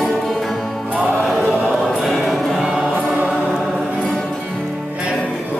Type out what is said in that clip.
My love and I, and we